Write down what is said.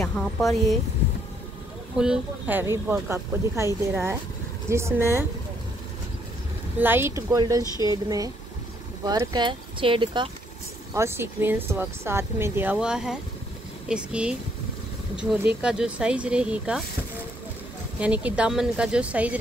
यहाँ पर ये full heavy work आपको दिखाई दे रहा है, जिसमें light golden shade में वर्क है शेड का और सीक्वेंस वर्क साथ में दिया हुआ है। इसकी झोली का जो साइज रहेगा, यानी कि दामन का जो साइज।